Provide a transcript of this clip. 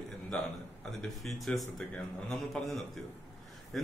എന്താണ്, അതിന്റെ ഫീച്ചേഴ്സ് എന്തൊക്കെയാണെന്നാണ് നമ്മൾ പറഞ്ഞു നിർത്തിയത്.